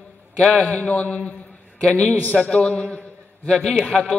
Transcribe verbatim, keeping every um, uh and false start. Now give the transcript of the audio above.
كاهن، كنيسة، ذبيحة.